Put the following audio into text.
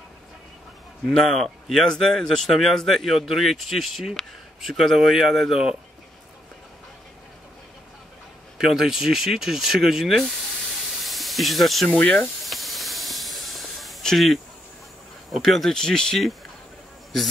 na jazdę, zaczynam jazdę i od 2:30 przykładowo jadę do 5:30, czyli 3 godziny i się zatrzymuję, czyli o 5:30.